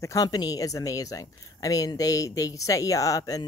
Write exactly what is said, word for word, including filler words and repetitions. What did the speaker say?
The company is amazing. I mean, they, they set you up and